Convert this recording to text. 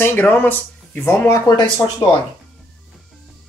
100 gramas e vamos lá cortar esse hot dog.